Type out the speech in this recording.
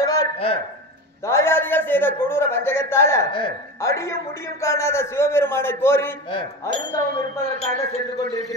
தாயாதிகள் செய்த கொடூர வஞ்சகத்தால அடியும் முடியும் காணாத சிவபெருமானை கோரி அருந்தவம் இருப்பதற்காக சென்று கொண்டிருக்கிறார்.